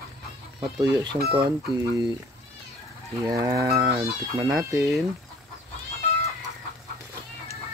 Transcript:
Matuyo siyang konti. Ayan, tikman natin.